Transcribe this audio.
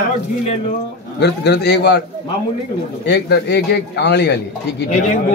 घी ले लो। घृत घृत एक बार मामूली एक एक एक आंगली वाली ठीक है।